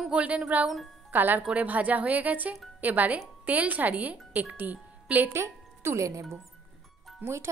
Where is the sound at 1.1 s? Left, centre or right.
Right.